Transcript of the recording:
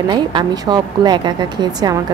নাই, আমি সবগুলো একা একা খেয়েছি। আমার।